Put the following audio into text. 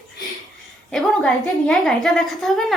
এবং গাড়িতে নিয়ে আয়, গাড়িটা দেখাতে হবে না।